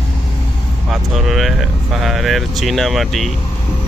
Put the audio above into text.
পাথরের পাহাড়ের চীনা মাটি।